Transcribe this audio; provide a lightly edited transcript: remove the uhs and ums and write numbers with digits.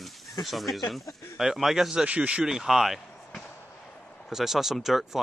For some reason. My guess is that she was shooting high, because I saw some dirt flying.